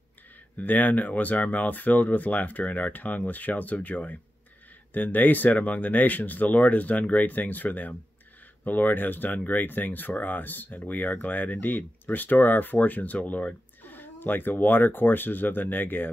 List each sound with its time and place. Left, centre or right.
0.6 s speech: left